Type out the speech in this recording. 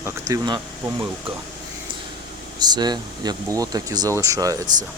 Активна помилка. Все як було, так і залишається.